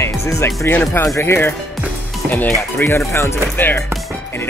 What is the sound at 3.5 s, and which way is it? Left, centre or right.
Speech, left.